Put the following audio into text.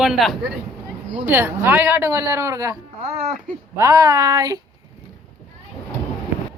வேண்டா. ஹாய் காட்டுங்க எல்லாரும் இருக்கா. பாய்.